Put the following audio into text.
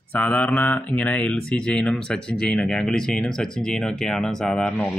സാധാരണ ഇങ്ങനെ LC ചെയിനും സച്ചിൻ ചെയിനും ഗാംഗുലി ചെയിനും സച്ചിൻ ചെയിനും ഒക്കെയാണ് സാധാരണ ഉള്ളത്.